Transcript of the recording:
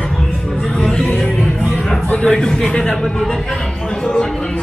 যদি ওইটুকু কেটে তারপর দিয়ে দেয়।